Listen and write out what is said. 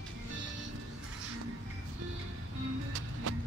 (no speech)